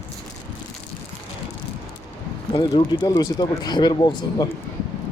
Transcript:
মানে রুটিটা লুচি তো খাইবার বলছে না।